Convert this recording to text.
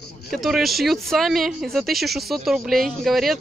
Которые шьют сами и за 1600 рублей. Говорят,